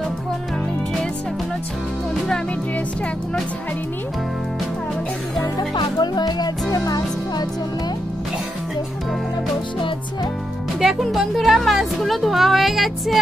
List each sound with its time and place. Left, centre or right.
10.8 s music: centre